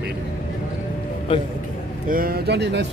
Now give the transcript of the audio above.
Johnny, nice.